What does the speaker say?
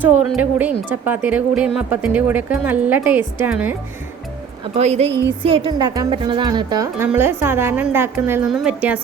ചോറിന്റെ കൂടെയും ചപ്പാത്തിയുടെ കൂടെയും അപ്പത്തിന്റെ കൂടെയൊക്കെ നല്ല ടേസ്റ്റാണ്. അപ്പോൾ ഇത് ഈസി ആയിട്ട് ഉണ്ടാക്കാൻ പറ്റുന്നതാണ് കേട്ടോ. നമ്മൾ സാധാരണ ഉണ്ടാക്കുന്നതിൽ നിന്നും വ്യത്യാസം.